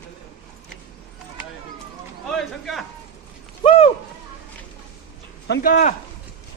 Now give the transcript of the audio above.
ઓય શંકા, શંકા.